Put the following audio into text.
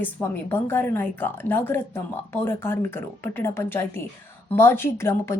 ಸ್ವಾಮಿ, ಬಂಗಾರ ನಾಯಕ, ನಾಗರತ್ನಮ್ಮ, ಪೌರ ಕಾರ್ಮಿಕರು, ಪಟ್ಟಣ ಪಂಚಾಯಿತಿ ಮಾಜಿ ಗ್ರಾಮ.